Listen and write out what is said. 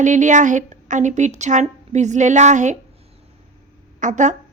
आलेली आहेत आणि पीठ छान भिजलेलं आहे. आता.